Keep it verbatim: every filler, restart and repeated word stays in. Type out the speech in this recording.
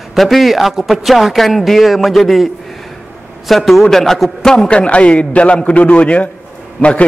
Tapi aku pecahkan dia menjadi satu dan aku pumpkan air dalam kedua-duanya, maka.